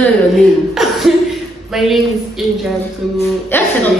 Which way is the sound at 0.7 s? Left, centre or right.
Centre.